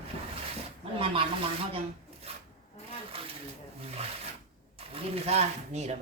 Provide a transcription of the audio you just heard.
มันมันเขาจัง เรียนวิชานี่แหละ